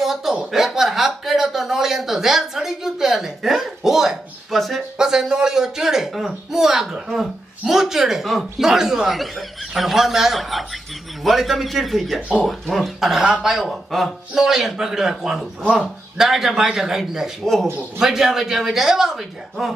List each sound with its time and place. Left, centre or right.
0.0 s speech: centre
4.9 s a man's voice: centre
17.4 s a man's voice: centre
18.0 s speech: centre